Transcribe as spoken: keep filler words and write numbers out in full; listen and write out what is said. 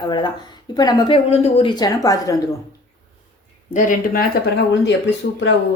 அவ்வளோதான். இப்போ நம்ம போய் உளுந்து ஊறிச்சாலும் பார்த்துட்டு வந்துடுவோம். இந்த ரெண்டு மணி நேரத்தில் பாருங்கள், உளுந்து எப்படி சூப்பராக.